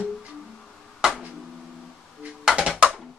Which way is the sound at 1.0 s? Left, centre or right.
Centre.